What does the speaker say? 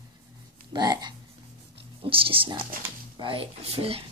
But it's just not right for